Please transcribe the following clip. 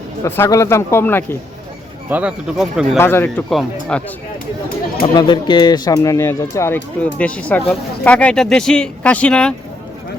তো ছাগলের দাম কম নাকি? বাজার তো একটু কম কমই। বাজার একটু কম। আচ্ছা, আপনাদেরকে সামনে নিয়ে যাচ্ছে আর একটু দেশি ছাগল। কাকা, এটা দেশি খাসি না?